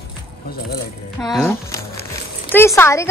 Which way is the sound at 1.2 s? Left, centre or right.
Centre.